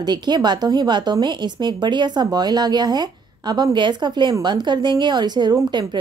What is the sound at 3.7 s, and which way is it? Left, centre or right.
A woman's voice, right.